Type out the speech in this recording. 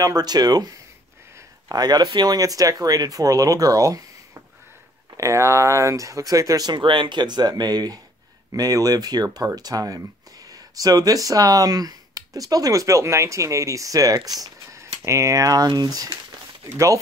Number 2. I got a feeling it's decorated for a little girl. And looks like there's some grandkids that may live here part-time. So this building was built in 1986, and Gulf